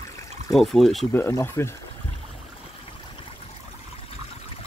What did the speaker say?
Hopefully it's a bit of nothing.